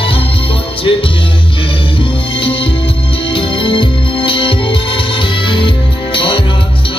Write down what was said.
꽃이 필 때면.